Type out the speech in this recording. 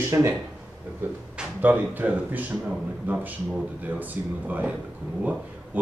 Više nema. Dakle, da li treba da pišem, evo, napišem ovde da je sigma 2 jednako 0.